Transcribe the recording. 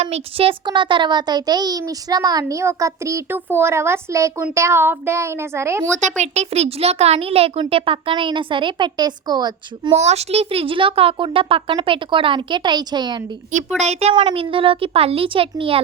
Mix చేసుకున్న తర్వాత అయితే ఈ మిశ్రమాన్ని ఒక 3 to 4 hours లేకుంటే హాఫ్ డే అయినా సరే మూత పెట్టి ఫ్రిడ్జ్ లో కానీ లేకుంటే పక్కనైనా సరే పెట్టేసుకోవచ్చు. మోస్ట్లీ ఫ్రిడ్జ్ లో కాకుండా పక్కన పెట్టుకోవడానికే ట్రై చేయండి. ఇప్పుడైతే మనం ఇందులోకి పల్లీ చట్నీ.